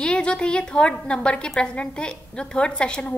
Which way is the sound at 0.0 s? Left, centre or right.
Centre.